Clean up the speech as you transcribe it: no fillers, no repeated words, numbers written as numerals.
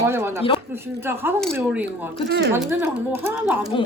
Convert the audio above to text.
맞아. 이런 진짜 가성비 요리인 것 같아. 그치. 만드는 방법 하나도 안.